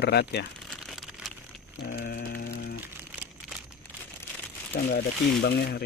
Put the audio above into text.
Berat ya. Kita nggak ada timbang ya hari.